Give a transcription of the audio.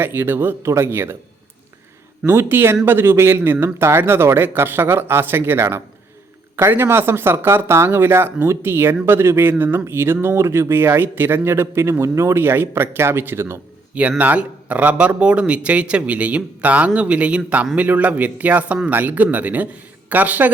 ഇടിവ് തുടങ്ങിയത്. 180 രൂപയിൽ നിന്നും താഴ്ന്നതോടെ കർഷകർ ആശങ്കയിലാണ്. കഴിഞ്ഞ മാസം സർക്കാർ താങ്ങുവില 180 രൂപയിൽ നിന്നും 200 രൂപയായി തിരഞ്ഞെടുപ്പിന് മുന്നോടിയായി പ്രഖ്യാപിച്ചിരുന്നു. എന്നാൽ റബ്ബർ ബോർഡ് നിശ്ചയിച്ച വിലയും താങ്ങുവിലയും തമ്മിലുള്ള വ്യത്യാസം നൽകുന്നതിന് കർഷകർ.